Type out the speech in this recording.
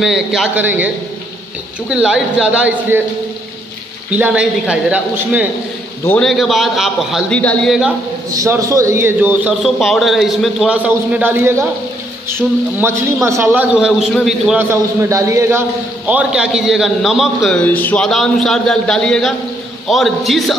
में क्या करेंगे, चूँकि लाइट ज़्यादा है इसलिए पीला नहीं दिखाई दे रहा, उसमें धोने के बाद आप हल्दी डालिएगा, सरसों, ये जो सरसों पाउडर है इसमें थोड़ा सा उसमें डालिएगा, मछली मसाला जो है उसमें भी थोड़ा सा उसमें डालिएगा, और क्या कीजिएगा, नमक स्वादानुसार डालिएगा। और जिस